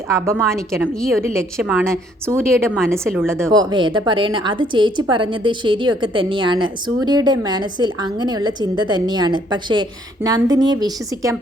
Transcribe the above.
അപമാനിക്കണം. ഈ ഒരു ലക്ഷ്യമാണ് സൂര്യയുടെ മനസ്സിലുള്ളത്. അപ്പോൾ വേദ പറയണ, അത് ചേച്ചി പറഞ്ഞത് ശരിയൊക്കെ തന്നെയാണ്. സൂര്യയുടെ മനസ്സിൽ അങ്ങനെയുള്ള ചിന്ത തന്നെയാണ്. പക്ഷേ നന്ദിനിയെ വിശ്വസിക്കാൻ